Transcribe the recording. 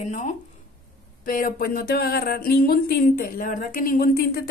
No, pero pues no te va a agarrar ningún tinte. La verdad que ningún tinte te